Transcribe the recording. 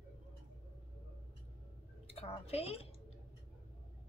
Coffee.